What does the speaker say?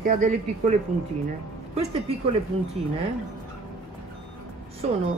Ha delle piccole puntine. Queste piccole puntine sono